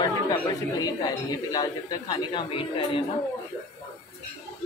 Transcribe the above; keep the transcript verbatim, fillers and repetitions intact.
Paper से play कर रही है फिलहाल, जब तक खाने का हम वेट कर रहे हैं ना।